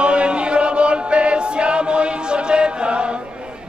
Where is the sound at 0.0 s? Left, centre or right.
Right.